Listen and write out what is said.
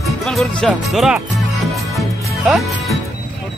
কিমান কৰি দিছা জোৰা? হা?